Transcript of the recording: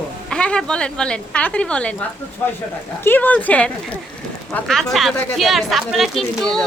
হ্যাঁ হ্যাঁ, বলেন বলেন, তাড়াতাড়ি বলেন। মাত্র 600 টাকা। কি বলছেন? আচ্ছা ভিউয়ার্স, আপনারা কিন্তু